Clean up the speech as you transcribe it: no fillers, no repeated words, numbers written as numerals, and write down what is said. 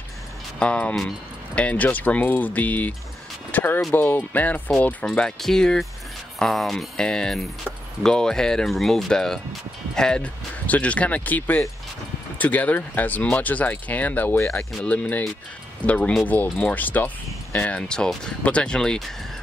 And just remove the turbo manifold from back here, and go ahead and remove the head. So just kind of keep it together as much as I can. That way I can eliminate the removal of more stuff, and so potentially